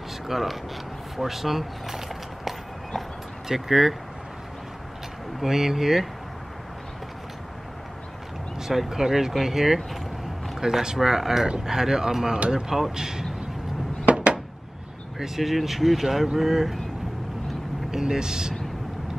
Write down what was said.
Just got a foursome ticker going in here. Side cutter is going here because that's where I had it on my other pouch. Precision screwdriver in this.